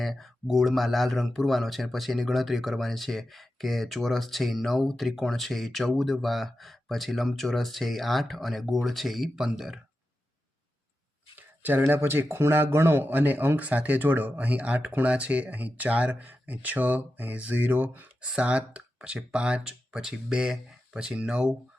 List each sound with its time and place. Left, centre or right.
0.0 s speech: centre
11.3 s a sound: right
11.9 s speech: right; by 21.5 s centre